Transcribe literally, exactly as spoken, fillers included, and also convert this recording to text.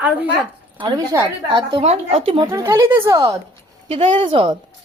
আরবি স্বাদ। আর তোমার? ও, তুই মটন খালি তেছ? কি দেখেছ?